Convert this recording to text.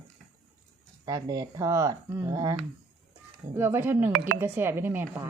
ตากแดดทอด อืม นะ เอือไว้ท่าหนึ่งกินกระแสบอยู่ในแม่ปลา